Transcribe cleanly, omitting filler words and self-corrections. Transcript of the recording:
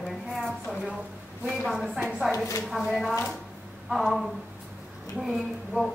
In half, so you'll leave on the same side that you come in on. We will.